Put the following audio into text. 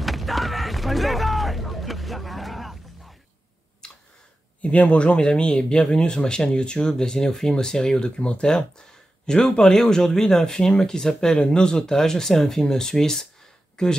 Eh bien bonjour mes amis et bienvenue sur ma chaîne YouTube destinée aux films, aux séries, aux documentaires. Je vais vous parler aujourd'hui d'un film qui s'appelle Nos otages. C'est un film suisse que j'ai